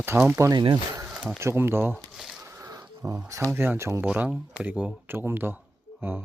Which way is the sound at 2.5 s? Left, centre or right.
Right.